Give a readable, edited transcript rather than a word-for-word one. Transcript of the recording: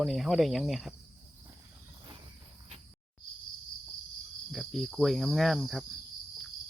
นี่เฮาได้หยังเนี่ยครับ กับปีกล้วยงามๆครับ